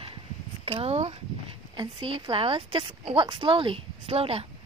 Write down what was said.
Let's go and see flowers. Just walk slowly, slow down.